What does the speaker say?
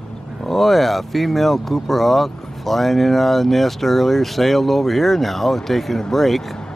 Oh yeah, female Cooper hawk flying in out of the nest earlier, sailed over here now, taking a break.